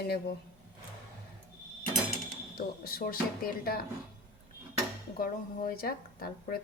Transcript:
নেব। তো সর্ষের তেলটা গরম হয়ে যাক, তারপরে।